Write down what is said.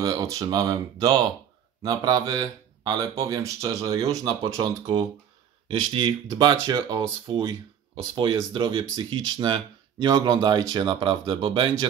Otrzymałem do naprawy, ale powiem szczerze, już na początku, jeśli dbacie o swoje zdrowie psychiczne, nie oglądajcie naprawdę, bo będzie.